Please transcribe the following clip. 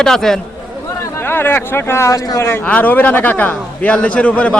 আছেন? আর 100 টাকা। আর রবিরানা কাকা 42-এর উপরে।